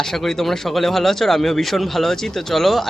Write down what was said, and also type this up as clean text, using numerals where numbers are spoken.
আশা করি তোমরা সকলে ভালো আছো আর আমিও ভীষণ ভালো আছি। তো চলো।